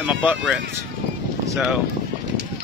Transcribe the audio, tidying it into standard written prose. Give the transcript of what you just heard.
My butt ripped. So.